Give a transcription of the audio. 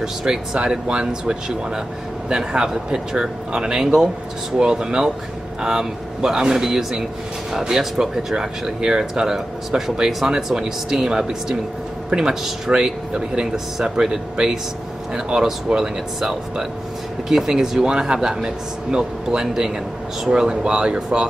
Straight-sided ones, which you want to then have the pitcher on an angle to swirl the milk. But I'm going to be using the Espro pitcher actually here. It's got a special base on it, so when you steam, I'll be steaming pretty much straight. You'll be hitting the separated base and auto swirling itself. But the key thing is you want to have that mixed milk blending and swirling while you're frothing.